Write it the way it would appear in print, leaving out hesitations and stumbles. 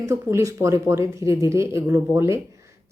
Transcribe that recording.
কিন্তু পুলিশ পরে পরে ধীরে ধীরে এগুলো বলে।